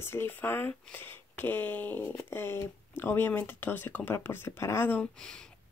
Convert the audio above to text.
Farm, que obviamente todo se compra por separado.